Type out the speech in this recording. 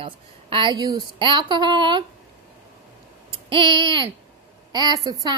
I use alcohol and acetone.